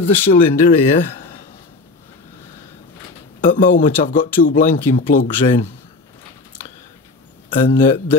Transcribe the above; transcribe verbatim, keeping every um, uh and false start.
The cylinder here. At the moment I've got two blanking plugs in, and uh,